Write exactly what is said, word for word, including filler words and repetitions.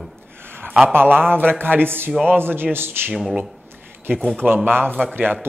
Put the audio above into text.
A palavra cariciosa de estímulo que conclamava a criatura.